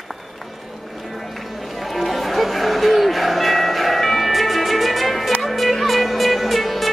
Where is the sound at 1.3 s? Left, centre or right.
Centre.